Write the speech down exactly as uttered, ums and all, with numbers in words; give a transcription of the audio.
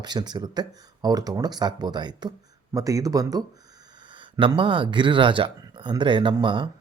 Options ಇರುತ್ತೆ, ಅವ್ರು ತೊಗೊಂಡೋಗಿ ಸಾಕ್ಬೋದಾಯಿತು. ಮತ್ತು ಇದು ಬಂದು ನಮ್ಮ ಗಿರಿರಾಜ, ಅಂದರೆ ನಮ್ಮ.